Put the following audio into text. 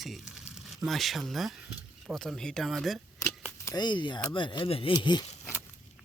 মাশাল্লাহ, প্রথম হিট আমাদের। এই রে, আবার এবার এই।